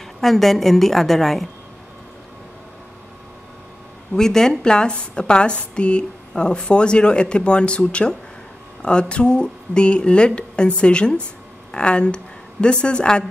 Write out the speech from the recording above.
And then in the other eye. We then pass the 4-0 Ethibond suture through the lid incisions, and this is at